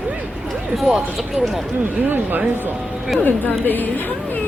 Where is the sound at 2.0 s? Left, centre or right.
Right.